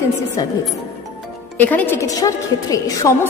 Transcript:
Service. এখানে চিকিৎসার ক্ষেত্রে সমস্ত।